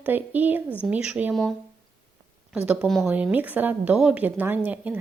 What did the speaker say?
І змішуємо з допомогою міксера до об'єднання.